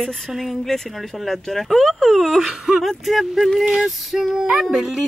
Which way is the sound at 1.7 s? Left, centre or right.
Centre.